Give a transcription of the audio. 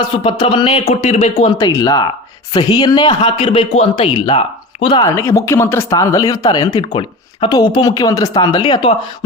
ಪತ್ರವನ್ನೇ ಕೊಟ್ಟಿರಬೇಕು ಅಂತ ಇಲ್ಲ, ಸಹಿಯನ್ನೇ ಹಾಕಿರಬೇಕು ಅಂತ ಇಲ್ಲ. ಉದಾಹರಣೆಗೆ ಮುಖ್ಯಮಂತ್ರಿ ಸ್ಥಾನದಲ್ಲಿ ಇರ್ತಾರೆ ಅಂತ ಇಟ್ಕೊಳ್ಳಿ, ಅಥವಾ ಉಪಮುಖ್ಯಮಂತ್ರಿ ಸ್ಥಾನದಲ್ಲಿ, ಅಥವಾ